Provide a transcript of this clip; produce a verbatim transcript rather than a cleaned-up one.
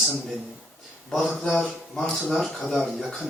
Beni. Balıklar martılar kadar yakın.